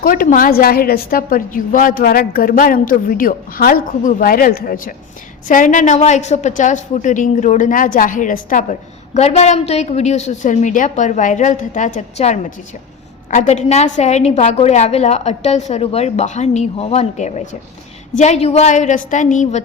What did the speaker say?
રાજકોટમાં જાહેર રસ્તા પર યુવા દ્વારા ગરબા રમતો વિડીયો હાલ ખૂબ વાયરલ થયો છે. શહેરના નવા 150 ફૂટ રિંગ રોડના જાહેર રસ્તા પર ગરબા રમતો એક video social media પર વાયરલ થતાં ચકચાર મચી છે. આ ઘટના શહેરની ભાગોળે આવેલા અટલ સરોવર બહારની હોવાનું કહેવાય છે, જ્યાં યુવાએ રસ્તાની